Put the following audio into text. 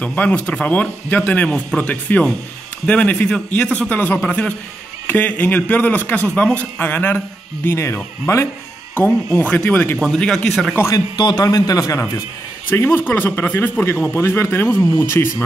Va a nuestro favor, ya tenemos protección de beneficios y esta es otra de las operaciones que en el peor de los casos vamos a ganar dinero, ¿vale? Con un objetivo de que cuando llegue aquí se recogen totalmente las ganancias. Seguimos con las operaciones porque, como podéis ver, tenemos muchísimas.